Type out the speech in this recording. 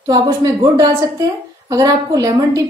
तो आप उसमें गुड़ डाल सकते हैं। अगर आपको लेमन टी।